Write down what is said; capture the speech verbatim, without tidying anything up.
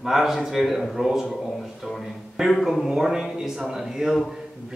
Maar er zit weer een rozige ondertoon in. Miracle Morning is dan een heel